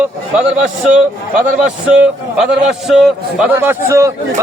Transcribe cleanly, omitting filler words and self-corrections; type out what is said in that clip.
5500, 5500, 5500, 5500।